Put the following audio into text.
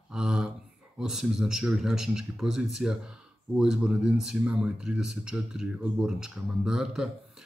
A osim, znači, ovih načelničkih pozicija, u ovoj izbornoj jedinici imamo i 34 odbornička mandata.